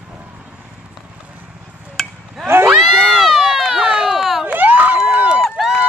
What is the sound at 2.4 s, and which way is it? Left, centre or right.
Run, right.